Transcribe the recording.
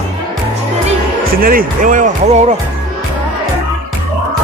Scenery. Ewa, ewa, ꯍꯧꯔꯣ, ꯍꯧꯔꯣ꯫